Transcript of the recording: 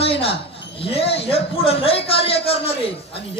नाही ना, हे हे पुढं लय कार्य करणारे आणि.